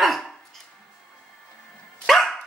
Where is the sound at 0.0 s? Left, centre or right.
Centre.